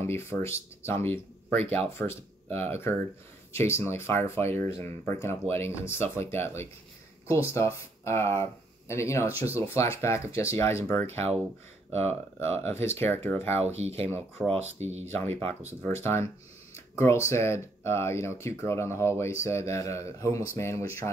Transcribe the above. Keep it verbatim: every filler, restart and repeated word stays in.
First zombie breakout first uh, occurred, chasing like firefighters and breaking up weddings and stuff like that. Like, cool stuff. Uh, and it, you know, it's just a little flashback of Jesse Eisenberg, how uh, uh, of his character, of how he came across the zombie apocalypse for the first time. Girl said, uh, you know, cute girl down the hallway said that a homeless man was trying.